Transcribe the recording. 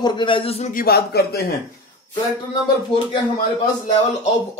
Organisation की बात करते हैं। करेक्टर नंबर 4 क्या हमारे पास? Level of.